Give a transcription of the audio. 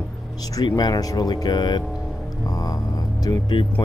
Street Manner's really good. Doing 3-point.